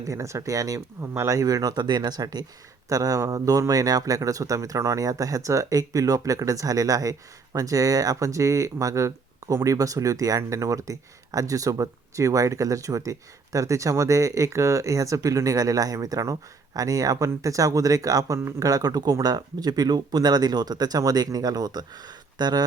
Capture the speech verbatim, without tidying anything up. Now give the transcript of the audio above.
घेण्यासाठी आणि मलाही वेळ नव्हता देण्यासाठी. तर दोन महिने आपल्याकडेच होता मित्रांनो. आणि आता ह्याचं एक पिल्लू आपल्याकडे झालेलं आहे. म्हणजे आपण जी मागं कोंबडी बसवली होती अंड्यांवरती आजीसोबत, जी व्हाईट कलरची होती, तर त्याच्यामध्ये एक ह्याचं पिल्लू निघालेलं आहे मित्रांनो. आणि आपण त्याच्या अगोदर एक आपण गळाकटू कोंबडा म्हणजे पिल्लू पुण्याला दिलं होतं, त्याच्यामध्ये एक निघालं होतं. तर.